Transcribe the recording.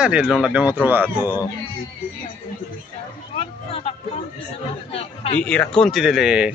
Ariel non l'abbiamo trovato. I racconti delle